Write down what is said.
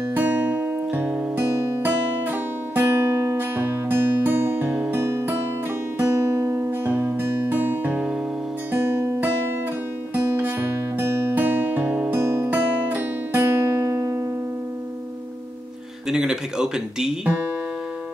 Then you're going to pick open D.